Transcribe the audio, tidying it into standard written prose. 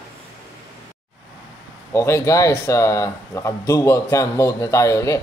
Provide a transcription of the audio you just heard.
Okay guys, naka dual cam mode na tayo ulit.